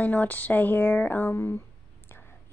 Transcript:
Know what to say here.